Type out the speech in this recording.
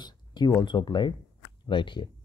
Q also applied right here.